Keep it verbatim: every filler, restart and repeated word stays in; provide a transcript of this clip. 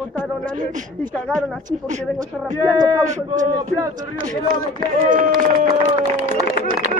Votaron a mí y cagaron así porque vengo yo rapeando, causo el frenesí. Aplauso, Río Quilombo.